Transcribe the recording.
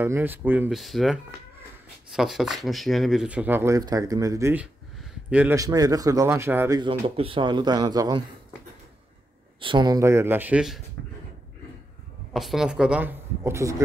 Bu gün biz sizə satışa çıxmış yeni bir üç otaqlı ev təqdim edirik. Yerləşmə yeri Xırdalan şəhəri 119 saylı dayanacağın sonunda yerləşir. Astanovkadan 30-40.